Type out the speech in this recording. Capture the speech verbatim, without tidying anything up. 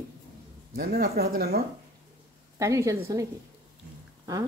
নেন নেন, আপনার হাতে নেন মা। পানি মিশাইতেছো নাকি? হ্যাঁ।